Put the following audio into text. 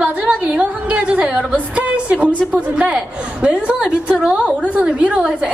마지막에 이건 한 개 해주세요, 여러분. 스테이씨 공식 포즈인데 왼손을 밑으로 오른손을 위로 해서.